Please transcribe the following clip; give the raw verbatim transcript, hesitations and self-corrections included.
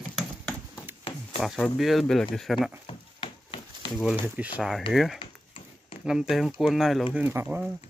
Pastor biel bel ki khana gol he ki sa he lam te hang kuan nai lo hin awa.